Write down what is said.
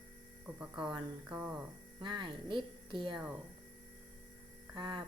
อุปกรณ์ก็ง่ายนิดเดียว ค่ะ